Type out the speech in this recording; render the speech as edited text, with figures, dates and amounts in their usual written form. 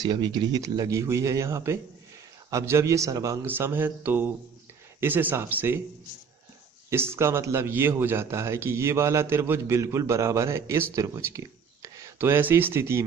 अभिगृहीत लगी हुई है यहाँ पे। अब जब ये सर्वांगसम है तो इस हिसाब से इसका मतलब ये हो जाता है कि ये वाला त्रिभुज बिल्कुल बराबर है इस त्रिभुज के। तो ऐसी स्थिति।